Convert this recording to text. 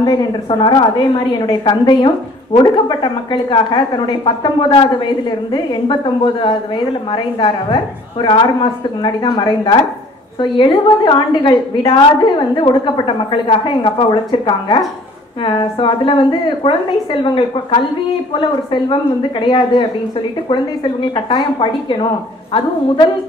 என்று சொன்னாரோ அதே மாதிரி என்னுடைய தந்தையும் ஒடுக்கப்பட்ட மக்களுக்காக தன்னுடைய 19வது வயதிலிருந்து 89வது வயதில் மறைந்தார். அவர் ஒரு 6 மாதத்துக்கு முன்னாடி தான் மறைந்தார். ஸோ 70 ஆண்டுகள் விடாது வந்து ஒடுக்கப்பட்ட மக்களுக்காக எங்கள் அப்பா உழைச்சிருக்காங்க. ஸோ அதில் வந்து குழந்தை செல்வங்கள், கல்வியை போல ஒரு செல்வம் வந்து கிடையாது அப்படின்னு சொல்லிட்டு குழந்தை செல்வங்கள் கட்டாயம் படிக்கணும். அதுவும் முதல்